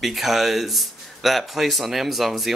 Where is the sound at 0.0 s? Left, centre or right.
Centre.